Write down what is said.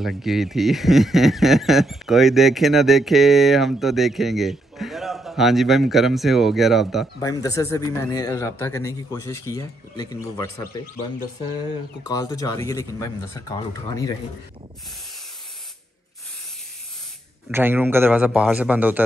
लगी हुई थी। कोई देखे ना देखे, हम तो देखेंगे। हाँ जी भाई मुकर्रम से हो गया राब्ता। भाई मुदस्सर से भी मैंने राब्ता करने की कोशिश की है, लेकिन वो व्हाट्सएप पे। भाई मुदस्सर को कॉल तो जा रही है, लेकिन भाई मुदस्सर कॉल उठा नहीं रहे। ड्राइंग रूम का दरवाज़ा बाहर से बंद होता है।